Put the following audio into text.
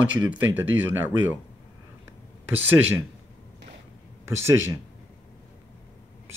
You to think that these are not real. Precision. Precision.